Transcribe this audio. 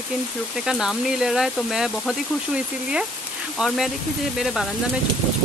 लेकिन रुकने का नाम नहीं ले रहा है, तो मैं बहुत ही खुश हूँ इसीलिए। और मैं देखिए मेरे बारांदा में।